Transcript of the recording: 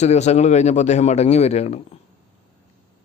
ദിവസങ്ങൾ കഴിഞ്ഞപ്പോൾ അദ്ദേഹം മടങ്ങി വരികയാണ്.